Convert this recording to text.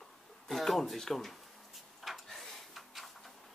He's gone, he's gone.